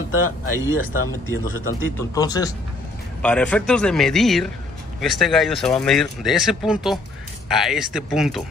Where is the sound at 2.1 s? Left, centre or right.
Centre.